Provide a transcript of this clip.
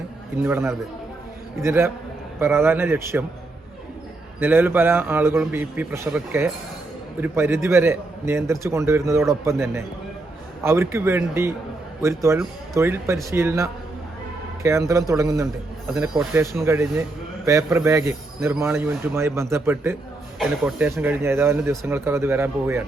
ഇന്നിവിടെ നടന്നത്. ഇതിൻ്റെ പ്രധാന ലക്ഷ്യം, നിലവിൽ പല ആളുകളും BP പ്രഷറൊക്കെ ഒരു പരിധിവരെ നിയന്ത്രിച്ചു കൊണ്ടുവരുന്നതോടൊപ്പം തന്നെ അവർക്ക് വേണ്ടി ഒരു തൊഴിൽ പരിശീലന കേന്ദ്രം തുടങ്ങുന്നുണ്ട്. അതിന് കൊട്ടേഷൻ കഴിഞ്ഞ് പേപ്പർ ബാഗ് നിർമ്മാണ യൂണിറ്റുമായി ബന്ധപ്പെട്ട് അതിന് കൊട്ടേഷൻ കഴിഞ്ഞ് ഏതാനും ദിവസങ്ങൾക്കകം അത് വരാൻ പോവുകയാണ്.